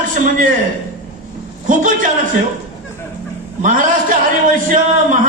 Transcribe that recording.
म्हणजे खूपच चाणाक्ष आहे हो. महाराष्ट्र आर्यवैश्य महा.